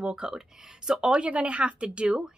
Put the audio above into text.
Code. So all you're going to have to do